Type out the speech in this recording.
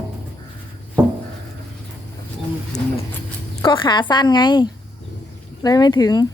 โอ้ไม่ถึงเลย ก็ขาสั้นไง เลยไม่ถึง